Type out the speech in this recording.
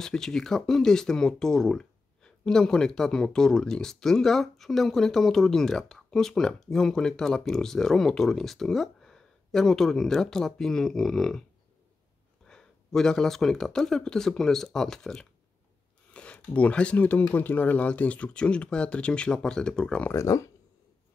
Specifica unde este motorul, unde am conectat motorul din stânga și unde am conectat motorul din dreapta. Cum spuneam, eu am conectat la pinul 0 motorul din stânga, iar motorul din dreapta la pinul 1. Voi, dacă l-ați conectat altfel, puteți să puneți altfel. Bun, hai să ne uităm în continuare la alte instrucțiuni și după aia trecem și la partea de programare, da?